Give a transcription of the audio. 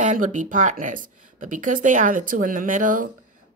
Would be partners, but because they are the two in the middle,